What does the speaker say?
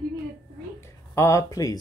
You needed three? Please.